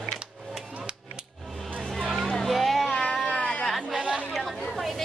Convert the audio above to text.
Yeah, rồi anh lên đi.